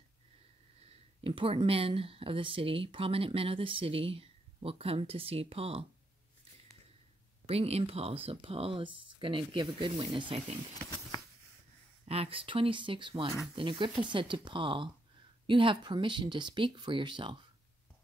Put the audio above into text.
Important men of the city, prominent men of the city, will come to see Paul. Bring in Paul. So Paul is going to give a good witness, I think. Acts 26:1. Then Agrippa said to Paul, "You have permission to speak for yourself."